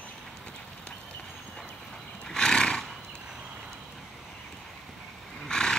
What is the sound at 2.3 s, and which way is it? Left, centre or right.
Horse, centre.